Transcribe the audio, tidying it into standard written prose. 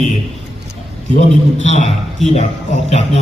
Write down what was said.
ถือว่ามีคุณค่าที่แบบออกจากงาน